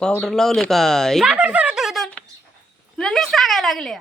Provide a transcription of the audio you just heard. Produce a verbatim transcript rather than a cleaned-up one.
Powder लावले का? जा बरं जरा तू इथून. तुला नीट सांगायला लागले.